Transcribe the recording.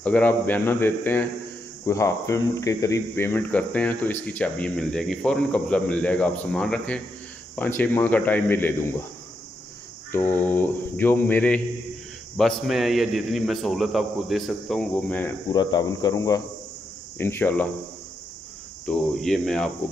अगर आप बयाना देते हैं, कोई हाफ पेमेंट के करीब पेमेंट करते हैं तो इसकी चाबियाँ मिल जाएंगी, फ़ौरन कब्ज़ा मिल जाएगा। आप सामान रखें, 5-6 माह का टाइम भी ले दूँगा। तो जो मेरे बस में है या जितनी मैं सहूलत आपको दे सकता हूँ वो मैं पूरा तावन करूँगा इंशाअल्लाह। तो ये मैं आपको।